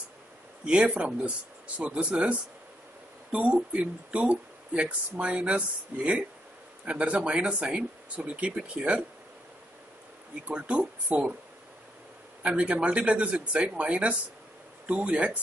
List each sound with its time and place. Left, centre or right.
0.7 s speech: centre
10.5 s speech: centre
12.4 s speech: centre